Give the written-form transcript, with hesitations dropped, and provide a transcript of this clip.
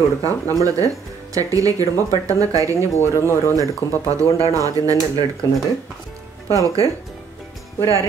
കൊടുക്കാം. നമ്മളിത് ചട്ടിയിലേക്ക് ഇടുമ്പോൾ പെട്ടെന്ന് കരിഞ്ഞ് ഓരോന്ന് ഓരോന്ന് എടുക്കുമ്പോൾ, അപ്പോൾ അതുകൊണ്ടാണ് ആദ്യം തന്നെ എല്ലാം എടുക്കുന്നത്. അപ്പോൾ നമുക്ക് ഒരു അര